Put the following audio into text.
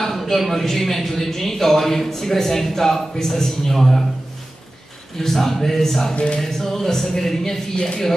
Un giorno al ricevimento dei genitori si presenta questa signora. Io: salve, salve, sono venuto a sapere di mia figlia. Io la